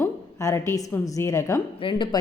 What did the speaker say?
அரை டீஸ்பூன் சீரகம், 2.